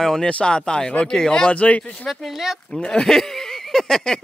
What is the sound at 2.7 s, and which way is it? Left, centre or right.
Speech, centre.